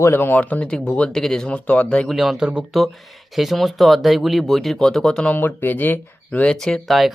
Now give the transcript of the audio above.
এবং অর্থনৈতিক ভূগোল থেকে যে সমস্ত অধ্যায়গুলি অন্তর্ভুক্ত, সেই সমস্ত অধ্যায়গুলি বইটির কত কত নম্বর পেজে রয়েছে তা।